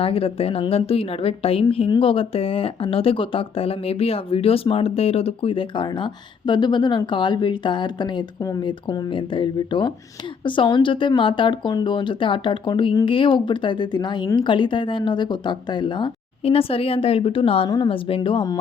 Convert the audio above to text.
ಚೆನ್ನಾಗಿರುತ್ತೆ. ನನಗಂತೂ ಈ ನಡುವೆ ಟೈಮ್ ಹೆಂಗೆ ಹೋಗುತ್ತೆ ಅನ್ನೋದೇ ಗೊತ್ತಾಗ್ತಾ ಇಲ್ಲ. ಮೇ ಬಿ ಆ ವೀಡಿಯೋಸ್ ಮಾಡದೇ ಇರೋದಕ್ಕೂ ಇದೇ ಕಾರಣ. ಬಂದು ಬಂದು ನನ್ನ ಕಾಲು ಬೀಳ್ತಾ ಇರ್ತಾನೆ, ಎತ್ಕೊಂಬಮ್ಮಿ ಎತ್ಕೊಂಬಮ್ಮಿ ಅಂತ ಹೇಳ್ಬಿಟ್ಟು. ಸೊ ಅವನ ಜೊತೆ ಮಾತಾಡಿಕೊಂಡು, ಅವನ ಜೊತೆ ಆಟ ಆಡಿಕೊಂಡು ಹಿಂಗೇ ಹೋಗ್ಬಿಡ್ತಾ ಇದೆ ದಿನ. ಹೆಂಗೆ ಕಳೀತಾ ಇದೆ ಅನ್ನೋದೇ ಗೊತ್ತಾಗ್ತಾ ಇಲ್ಲ. ಇನ್ನು ಸರಿ ಅಂತ ಹೇಳ್ಬಿಟ್ಟು ನಾನು, ನಮ್ಮ ಹಸ್ಬೆಂಡು, ಅಮ್ಮ.